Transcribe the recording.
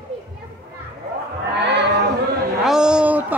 Au.